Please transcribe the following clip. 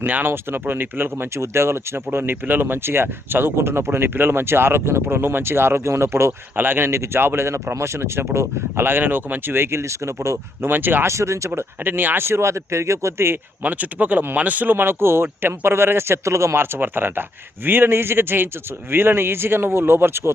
జ్ఞానం వస్తున్నప్పుడు, నీ పిల్లలకు మంచి ఉద్యోగాలు వచ్చినప్పుడు, నీ పిల్లలు మంచిగా చదువుకుంటున్నప్పుడు, నీ పిల్లలు మంచి ఆరోగ్యం ఉన్నప్పుడు, నువ్వు మంచిగా ఆరోగ్యం ఉన్నప్పుడు, అలాగే నీకు జాబులు ఏదైనా ప్రమోషన్ వచ్చినప్పుడు, అలాగే నువ్వు ఒక మంచి వెహికల్ తీసుకున్నప్పుడు, నువ్వు మంచిగా ఆశీర్వదించబడు. అంటే నీ ఆశీర్వాదం పెరిగే కొద్దీ మన చుట్టుపక్కల మనుషులు మనకు టెంపరవరీగా శత్రులుగా మార్చబడతారంట. వీళ్ళని ఈజీగా జయించవచ్చు, వీళ్ళని ఈజీగా నువ్వు లోబర్చుకోవచ్చు.